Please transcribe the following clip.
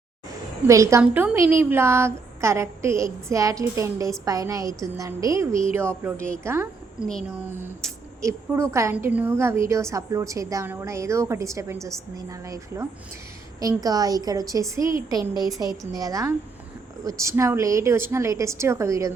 Welcome to mini vlog. Correct exactly 10 days పైన అవుతుందండి video upload చేయక. నేను ఎప్పుడు కంటిన్యూగా వీడియోస్ అప్లోడ్ చేద్దామని కూడా ఏదో ఒక డిస్టర్బెన్స్ వస్తుంది నా లైఫ్లో. ఇంకా ఇక్కడ వచ్చేసి 10 డేస్ అవుతుంది కదా, వచ్చిన లేట్ వచ్చిన లేటెస్ట్ ఒక వీడియో.